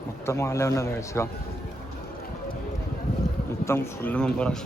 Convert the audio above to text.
మొత్తం వాళ్ళే ఉన్నారు గైస్. మొత్తం ఫుల్ మెంబర్.